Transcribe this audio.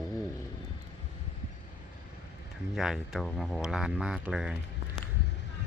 ทั้งใหญ่โตมโหฬารมากเลย